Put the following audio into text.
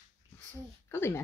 Sì. Cosa hai messo?